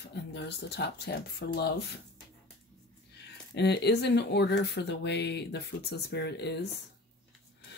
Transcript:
And there's the top tab for love. And it is in order for the way the fruits of the spirit is.